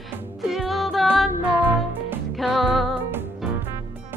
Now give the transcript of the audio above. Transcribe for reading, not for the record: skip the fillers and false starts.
Till the night comes.